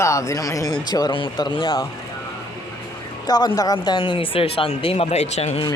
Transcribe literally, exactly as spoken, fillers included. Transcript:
Grabe naman yung itsurang motor niya, oh. Kakanta-kanta ni Mister Sunday, mabait siyang.